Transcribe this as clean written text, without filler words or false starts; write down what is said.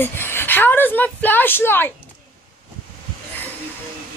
How does my flashlight?